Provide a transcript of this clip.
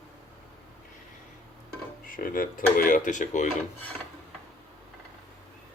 Şöyle tavayı ateşe koydum.